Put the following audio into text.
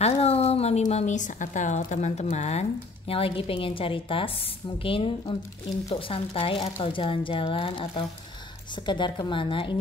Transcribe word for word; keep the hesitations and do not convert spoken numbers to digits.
Halo mami-mami atau teman-teman yang lagi pengen cari tas, mungkin untuk santai atau jalan-jalan atau sekedar kemana. Ini.